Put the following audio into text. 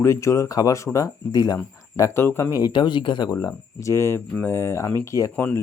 গুড়ের জল আর খাবার সোডা দিলাম। ডাক্তারবাবুকে আমি এটাও জিজ্ঞাসা করলাম যে আমি কি এখন।